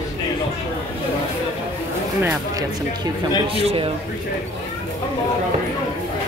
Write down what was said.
I'm gonna have to get some cucumbers too.